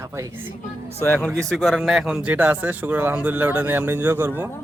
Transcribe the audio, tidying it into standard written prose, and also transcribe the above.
So এখন কিছুই করার নাই, এখন যেটা আছে শুক্র আলহামদুলিল্লাহ, ওটা নিয়ে আমরা এনজয় করবো।